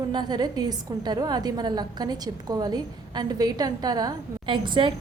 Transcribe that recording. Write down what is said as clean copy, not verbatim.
ఉన్నా సరే తీసుకుంటారు. అది మన లక్ అనే చెప్పుకోవాలి. అండ్ వెయిట్ అంటారా, ఎగ్జాక్ట్.